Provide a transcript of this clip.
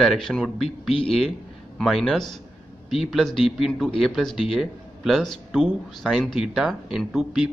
Direction would be PA minus P plus dP into A plus dA plus 2 sin theta into P.